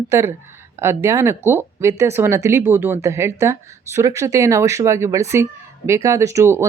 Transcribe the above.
ಅಂತರ್ಧ್ಯಾನಕ್ಕೂ ವ್ಯತ್ಯಾಸವನ್ನು ತಿಳಿಬೋದು ಅಂತ ಹೇಳ್ತಾ, ಸುರಕ್ಷತೆಯನ್ನು ಅವಶ್ಯವಾಗಿ ಬಳಸಿ. ಬೇಕಾದಷ್ಟು.